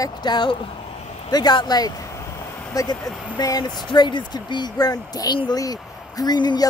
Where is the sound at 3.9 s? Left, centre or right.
Left.